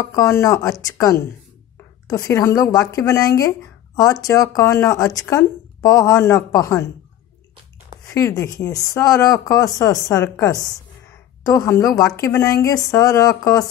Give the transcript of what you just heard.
क न अचकन। तो फिर हम लोग वाक्य बनाएंगे अ च क न अचकन, प ह न पहन। फिर देखिए स र क स सर्कस। तो हम लोग वाक्य बनाएंगे स र क।